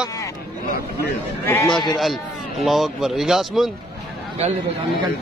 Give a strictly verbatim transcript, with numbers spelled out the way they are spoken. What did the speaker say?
ب اتناشر ألف. الله أكبر. يقاسمون؟ قلب يا عم قلب.